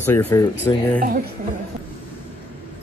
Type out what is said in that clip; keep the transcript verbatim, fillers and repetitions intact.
So your favorite singer. Okay.